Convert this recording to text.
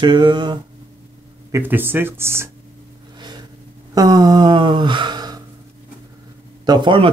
256. The former